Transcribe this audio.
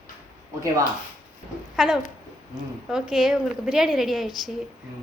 ஓகேவா? Hello. Okay, உங்களுக்கு biryani ready ஆயிடுச்சு.